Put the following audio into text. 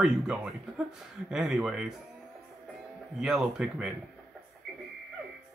Are you going? Anyways, yellow Pikmin.